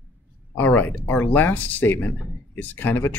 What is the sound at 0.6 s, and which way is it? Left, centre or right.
Speech, left.